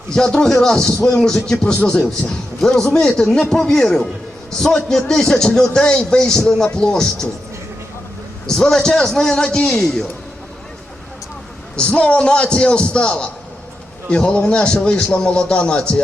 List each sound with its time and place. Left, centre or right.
0.1 s a man's voice: centre
1.8 s a man's voice: left
2.2 s a man's voice: centre
8.4 s a man's voice: centre
11.8 s a man's voice: centre